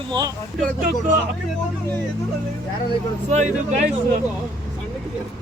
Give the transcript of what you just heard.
So ಇದು guys.